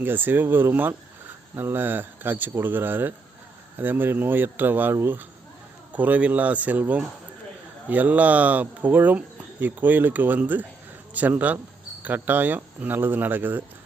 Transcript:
இங்கே சிவபெருமான் நல்ல காட்சி கொடுக்குறாரு. அதே மாதிரி நோயற்ற வாழ்வு, குறைவில்லா செல்வம், எல்லா புகழும் இக்கோயிலுக்கு வந்து சென்றால் கட்டாயம் நல்லது நடக்குது.